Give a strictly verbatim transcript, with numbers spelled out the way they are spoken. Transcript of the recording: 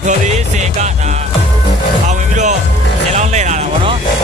ဖျော်ဖြေစင်ကဒါပါဝင်ပြီးတော့စင်လောင်းလှည့်လာတာပေါ့နော်။